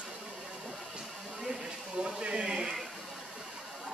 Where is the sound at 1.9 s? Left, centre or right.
Right.